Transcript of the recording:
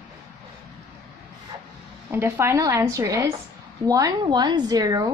And the final answer is 110.